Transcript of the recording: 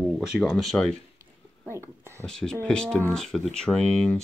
What's he got on the side? Like, that's his pistons for the trains.